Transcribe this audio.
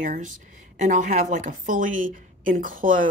And I'll have like a fully enclosed.